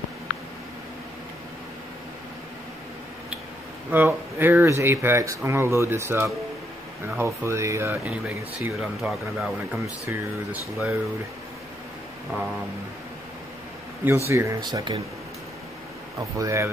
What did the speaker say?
Well, here is Apex. I'm gonna load this up, and hopefully anybody can see what I'm talking about when it comes to this load. You'll see here in a second. Hopefully I have